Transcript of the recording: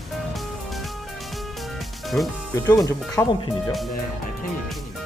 이쪽은 전부 카본 핀이죠? 네, 알케미 핀입니다.